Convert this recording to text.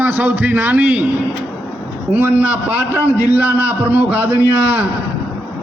સૌથી નાની ઉંમરના પાટણ જિલ્લાના પ્રમુખ આદરણીય.